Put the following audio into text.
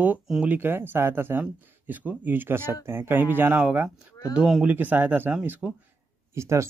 उंगली के सहायता से हम इसको यूज कर सकते हैं। कहीं भी जाना होगा तो दो उंगली की सहायता से हम इसको इस तरह।